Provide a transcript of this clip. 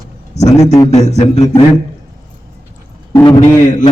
சந்தித்து விட்டு சென்றிருக்கிறேன். உள்ளபடியே.